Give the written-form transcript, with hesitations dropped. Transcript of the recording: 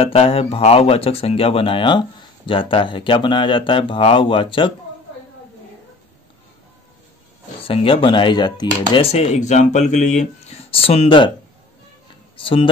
जाता है? भाववाचक संज्ञा बनाया जाता है। क्या बनाया जाता है? भाववाचक संज्ञा बनाई जाती है। जैसे एग्जाम्पल के लिए सुंदर, सुंदर।